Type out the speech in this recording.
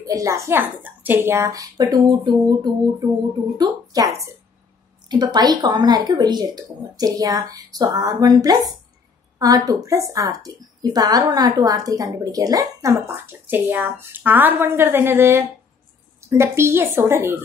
எல்லாத்துலேயும் அதுதான். சரியா? இப்போ 2 2 2 2 2 2 cancel. இப்போ பை காமனாக இருக்குது, வெளியில் எடுத்துக்கோங்க. சரியா? So R1 plus R2 plus R3. இப்போ R1 R2 R3 கண்டுபிடிக்கிறதுல நம்ம பார்க்கலாம். சரியா? R1ங்கிறது என்னது? இந்த பிஎஸோட ரேடியஸ்.